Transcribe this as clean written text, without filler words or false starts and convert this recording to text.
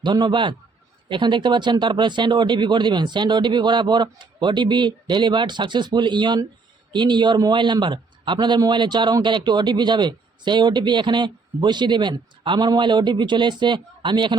ধন্যবাদ। এখানে দেখতে পাচ্ছেন, তারপরে সেন্ড ওটিপি করে দিবেন। সেন্ড ওটিপি করার পর OTP delivered successful in your mobile number। আপনাদের মোবাইলে 4 অঙ্কের একটি ওটিপি যাবে, সেই ওটিপি এখানে বসিয়ে দেবেন। আমার মোবাইলে ওটিপি চলে এসছে, আমি এখানে।